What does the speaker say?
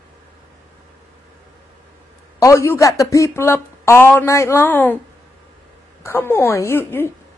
Oh, you got the people up all night long. Come on, you.